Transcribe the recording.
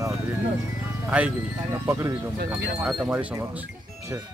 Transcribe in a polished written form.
Team આવી ગઈ અને પકડી લીધો મગરને. આ તમારી સમક્ષ છે.